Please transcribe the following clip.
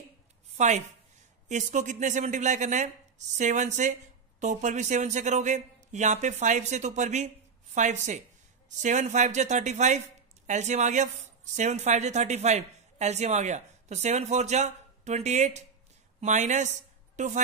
5। इसको कितने से मल्टीप्लाई करना है, 7 से, तो ऊपर भी 7 से करोगे, यहाँ पे 5 से तो ऊपर भी 5 से। 7 5 जा 35, एलसीएम आ गया, 7 5 जा 35, एलसीएम आ गया, तो 7 4 जा 28 माइनस 2 5।